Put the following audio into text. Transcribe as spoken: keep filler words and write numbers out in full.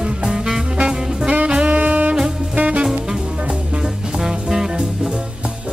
(no speech)